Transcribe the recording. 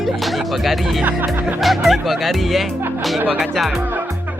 Ini kuah kari. Ni kuah kari eh. Ni kuah kacang.